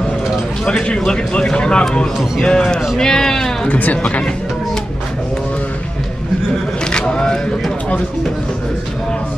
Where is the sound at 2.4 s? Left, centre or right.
Centre.